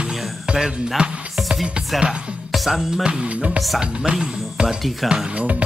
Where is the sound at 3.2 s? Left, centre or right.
Right.